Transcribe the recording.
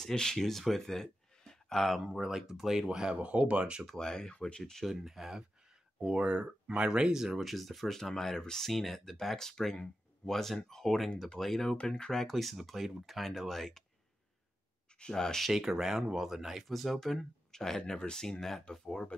Issues with it, where like the blade will have a whole bunch of play, which it shouldn't have. Or my razor, which is the first time I had ever seen it, the backspring wasn't holding the blade open correctly, so the blade would kind of like shake around while the knife was open, which I had never seen that before. But